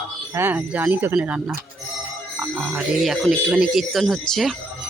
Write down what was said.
হ্যাঁ জানি তো ওখানে রান্না। আর এই এখন একটুখানি কীর্তন হচ্ছে।